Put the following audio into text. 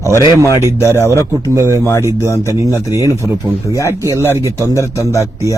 ಅವರೇ ಮಾಡಿದ್ದಾರೆ, ಅವರ ಕುಟುಂಬವೇ ಮಾಡಿದ್ದು ಅಂತ ನಿನ್ನ ಹತ್ರ ಏನು ಪ್ರೂಫ್ ಉಂಟು? ಯಾಕೆ ಎಲ್ಲರಿಗೆ ತೊಂದರೆ ತಂದಾಕ್ತೀಯ?